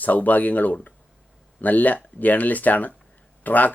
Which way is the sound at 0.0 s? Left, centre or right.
Left.